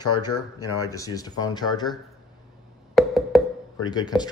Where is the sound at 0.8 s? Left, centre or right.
Centre.